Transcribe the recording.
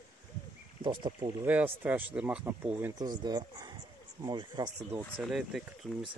Доста плодове. Аз трябваше да махна половината, за да може храста да оцелее, тъй като не ми се